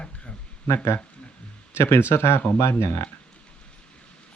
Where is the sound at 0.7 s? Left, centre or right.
Left.